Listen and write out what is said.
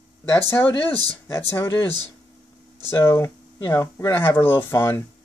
That's how it is. That's how it is. So, you know, we're going to have our little fun.